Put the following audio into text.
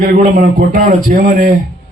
కూడా మనం కొట్టాడొచ్చు. ఏమని?